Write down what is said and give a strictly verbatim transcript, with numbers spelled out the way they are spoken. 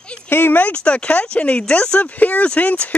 He makes the catch and he disappears into